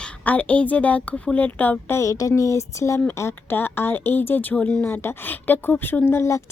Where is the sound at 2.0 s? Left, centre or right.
Left.